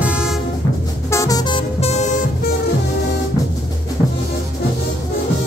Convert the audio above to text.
(no speech)